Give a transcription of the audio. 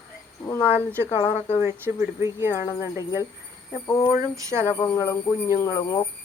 മൂന്നാലഞ്ച് കളറൊക്കെ വെച്ച് പിടിപ്പിക്കുകയാണെന്നുണ്ടെങ്കിൽ എപ്പോഴും ശലഭങ്ങളും കുഞ്ഞുങ്ങളും.